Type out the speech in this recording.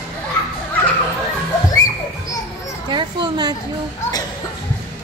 Careful, Matthew.